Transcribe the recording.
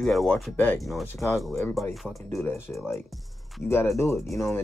You gotta watch your back, you know, in Chicago, everybody fucking do that shit. Like, you gotta do it, you know.